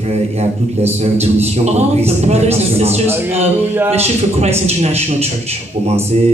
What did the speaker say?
Frères et à toutes les sœurs de Mission pour Christ All the brothers and International. sisters of Mission for Christ International Church. Commencer.